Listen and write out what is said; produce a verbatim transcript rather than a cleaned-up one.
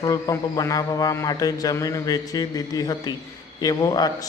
Petrol pump બનાવવા માટે જમીન વેચી દીધી હતી એવો.